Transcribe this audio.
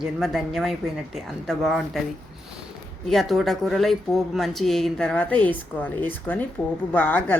జన్మ ధన్యమైపోయినట్టే, అంత బాగుంటుంది. ఇక తోటకూరలో ఈ పోపు మంచిగా వేగిన తర్వాత వేసుకోవాలి. వేసుకొని పోపు బాగా.